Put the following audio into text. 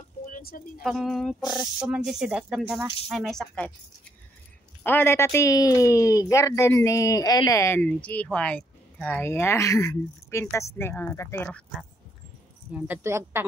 Pulon sa din. Pang presko man dyan si daak damdama. Ay, may sakit. Oh, dahil tati garden ni Ellen G. White. Ayan. Pintas ni, oh, dati rooftop. Yan, dati agtang.